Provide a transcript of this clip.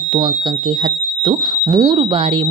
10 ಅಂಕಕ್ಕೆ 10, 3 ಬಾರಿ.